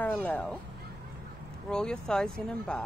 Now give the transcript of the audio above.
Parallel. Roll your thighs in and back.